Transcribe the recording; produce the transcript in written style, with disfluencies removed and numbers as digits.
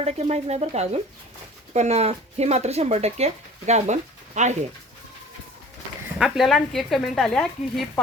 टक्के माहीत नाही बरं का अजून, पण ही मात्र 100% गाभण आहे. आपल्याला आणखी एक कमेंट आल्या की ही.